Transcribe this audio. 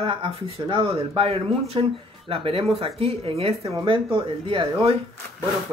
Aficionado del Bayern München. Las veremos aquí en este momento, el día de hoy. Bueno, pues.